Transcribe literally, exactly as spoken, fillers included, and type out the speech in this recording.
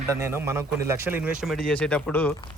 నేను మనం కొన్ని లక్షలు ఇన్వెస్ట్మెంట్ చేసేటప్పుడు.